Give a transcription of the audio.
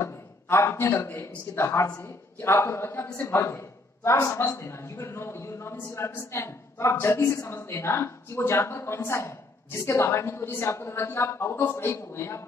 गए, आप इतने डर गए उसके दहाड़ से कि आपको लगा कि आप जैसे मर गए। तो आप समझ लेना, you will know means you understand. तो आप जल्दी से समझ लेना कि वो जानवर कौन सा है जिसके दहाड़ने की वजह से आपको लगा कि आप out of life हो गए, आप।